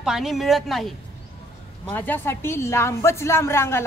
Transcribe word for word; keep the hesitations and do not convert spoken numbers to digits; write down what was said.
पाणी मिळत नाही. माझ्यासाठी लांबच लांब रांगा.